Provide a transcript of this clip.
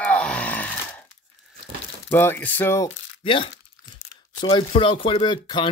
But so, yeah. So I put out quite a bit of